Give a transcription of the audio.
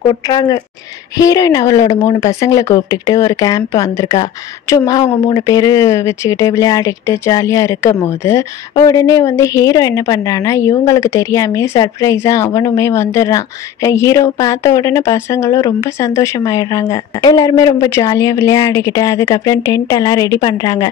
கொட்டுறாங்க. Heroine அவளோட 3 பசங்களை கூப்பிட்டுக்கிட்டு ஒரு கேம்ப் வந்திருக்கா. சும்மா அவங்க 3 பேர் வச்சுக்கிட்டு விளையாடிக்கிட்டு ஜாலியாக இருக்கும் போது உடனே வந்து ஹீரோ என்ன பண்ணுறான்னா, இவங்களுக்கு தெரியாமே சர்ப்ரைஸாக அவனுமே வந்துடுறான். ஹீரோ பார்த்த உடனே பசங்களும் ரொம்ப சந்தோஷமாயிடுறாங்க. எல்லாருமே ரொம்ப ஜாலியாக விளையாடிக்கிட்டு அதுக்கப்புறம் டென்ட் எல்லாம் ரெடி பண்ணுறாங்க.